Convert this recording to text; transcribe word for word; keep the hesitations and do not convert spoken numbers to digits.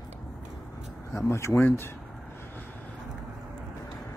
Not much wind.